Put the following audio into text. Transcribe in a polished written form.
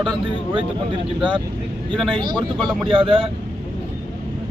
தொடர்ந்து உழைத்துக் கொண்டிருக்கின்றார். இதனை பொறுத்துக் கொள்ள முடியாத.